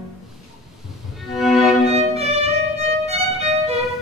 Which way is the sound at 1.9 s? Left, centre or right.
Right.